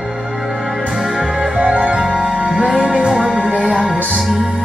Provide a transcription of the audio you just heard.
Maybe one day I will see.